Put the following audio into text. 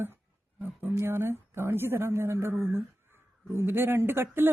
അപ്പം ഞാൻ കാണിച്ചു തരാം. ഞാൻ എന്റെ റൂമിൽ രണ്ട് കട്ടില.